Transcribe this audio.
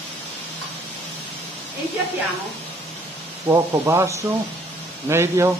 E impiattiamo. Fuoco basso, medio.